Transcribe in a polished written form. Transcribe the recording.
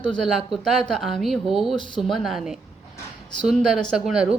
तुझला कृतार्थ आम्ही होऊ सुमनाने. सुंदर सगुण रूप.